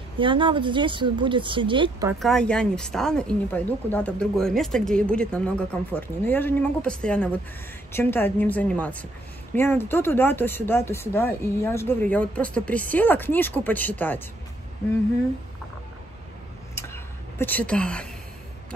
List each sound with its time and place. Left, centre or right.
0.2 s speech: centre
2.1 s a woman's voice: centre
16.7 s a sound: centre